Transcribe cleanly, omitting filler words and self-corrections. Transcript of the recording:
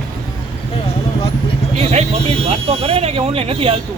એ સાહેબ, પબ્લિક વાત તો કરે ને કે ઓનલાઈન નથી હાલતું.